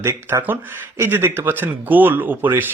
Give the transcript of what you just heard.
দেখতে থাকুন। এই যে দেখতে পাচ্ছেন গোল উপরে।